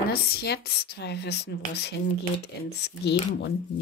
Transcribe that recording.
Es jetzt, weil wir wissen, wo es hingeht, ins Geben und